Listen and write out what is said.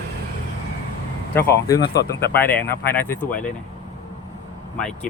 เจ้าของซื้อเงินสดตั้งแต่ป้ายแดงนะครับ ภายในสวยๆเลยเนี่ย ใหม่กริบ